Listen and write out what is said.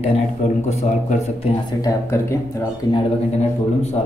Internet problem को solve कर सकते हैं यहाँ से टैप करके, और आपकी network internet problem solve.